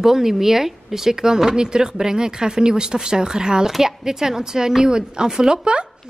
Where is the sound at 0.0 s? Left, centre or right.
Centre.